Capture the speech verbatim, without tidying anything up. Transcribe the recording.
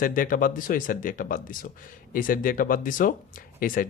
Side দিয়ে একটা বাদ দিছো, এই সাইড দিয়ে একটা বাদ দিছো, এই সাইড দিয়ে একটা বাদ দিছো, এই সাইড।